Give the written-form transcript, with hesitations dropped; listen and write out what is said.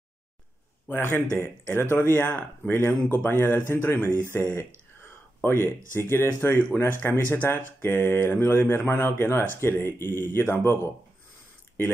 Buena gente, el otro día me viene un compañero del centro y me dice: oye, si quieres doy unas camisetas que el amigo de mi hermano que no las quiere y yo tampoco. Y le